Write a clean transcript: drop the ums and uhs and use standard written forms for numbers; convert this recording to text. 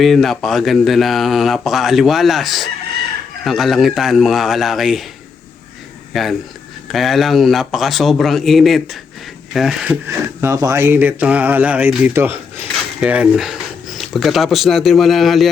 Napakaganda ng napakaaliwalas ng kalangitan, mga kalaki. Yan. Kaya lang napaka sobrang init. Yan. Napakainit, mga kalaki, dito. Yan. Pagkatapos natin mananghalian.